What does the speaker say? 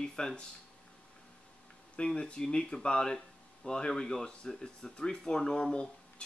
Defense. Thing that's unique about it, well, here we go. It's the 3-4 normal,